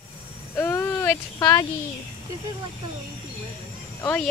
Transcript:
Ooh, it's foggy. This is like the lazy river. Oh yeah.